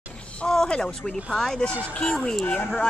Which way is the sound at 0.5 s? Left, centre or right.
Centre.